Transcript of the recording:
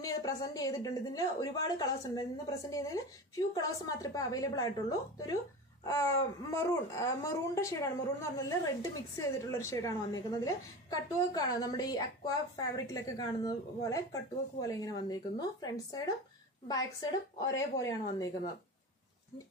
ഇത് പ്രസന്റ് ചെയ്തിട്ടുണ്ട്. ഇതിൽ ഒരുപാട് കളേഴ്സ് ഉണ്ട്. ഇന്ന് പ്രസന്റ് ചെയ്തതിൽ ഫ്യൂ കളേഴ്സ് മാത്രമേ ഇപ്പോൾ അവൈലബിൾ ആയിട്ടുള്ളൂ. ഇതൊരു മെറൂണിന്റെ ഷെയ്ഡാണ്. മെറൂൺ എന്ന് പറഞ്ഞാൽ റെഡ് മിക്സ് ചെയ്തിട്ടുള്ള ഒരു ഷെയ്ഡാണ് വന്നേക്കുന്നത്. അതിൽ കട്ട് വർക്കാണ്, നമ്മുടെ ഈ അക്വാ ഫാബ്രിക്കിലൊക്കെ കാണുന്നത് പോലെ കട്ട് വർക്ക് പോലെ ഇങ്ങനെ വന്നേക്കുന്നു. ഫ്രണ്ട് സൈഡും ബാക്ക് സൈഡും ഒരേപോലെയാണ് വന്നേക്കുന്നത്.